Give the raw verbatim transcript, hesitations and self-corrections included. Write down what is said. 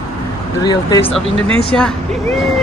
The real taste of Indonesia.